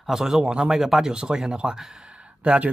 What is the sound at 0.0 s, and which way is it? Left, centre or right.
Speech, centre.